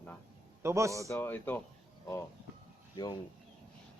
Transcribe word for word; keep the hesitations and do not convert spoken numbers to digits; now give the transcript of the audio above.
Na. Ito, boss. Oh, ito, ito. Oh. Yung.